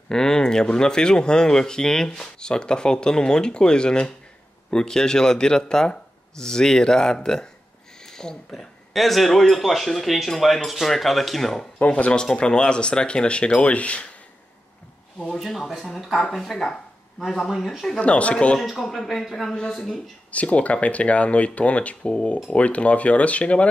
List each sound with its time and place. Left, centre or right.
0.1 s speech: centre
8.9 s speech: centre
11.9 s speech: left
15.2 s speech: centre
17.9 s speech: left
18.7 s speech: centre
20.2 s speech: left